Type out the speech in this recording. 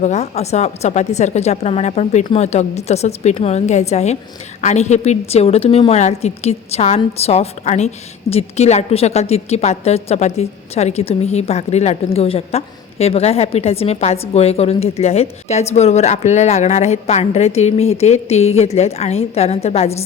बघा, असं चपातीसारखं ज्याप्रमाणे आपण पीठ मळतो अगदी तसंच पीठ मळून घ्यायचं आहे. आणि हे पीठ जेवढं तुम्ही मळाल तितकी छान सॉफ्ट आणि जितकी लाटू शकाल तितकी पातळ चपातीसारखी तुम्ही ही भाकरी लाटून घेऊ शकता. हे बघा, ह्या पिठाचे मी 5 गोळे करून घेतले आहेत. त्याचबरोबर आपल्याला लागणार आहेत पांढरे तीळ. मी इथे तीळ घेतले आहेत आणि त्यानंतर बाजरीचे.